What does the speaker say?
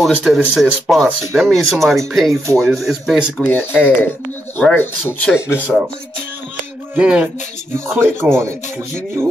Notice that it says sponsored. That means somebody paid for it. It's basically an ad, right? So check this out. Then you click on it, because you